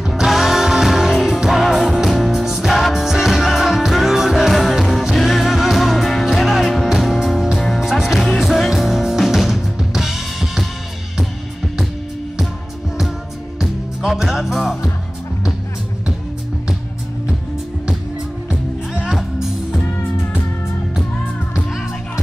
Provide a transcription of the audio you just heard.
I won't stop till I'm through loving you. Kender I den? Så skal I lige synge. Går bedre end før. Ja, ja. Ja, det er godt.